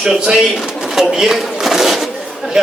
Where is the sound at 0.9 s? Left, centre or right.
Centre.